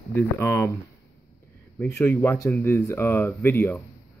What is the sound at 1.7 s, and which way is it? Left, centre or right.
Speech, centre.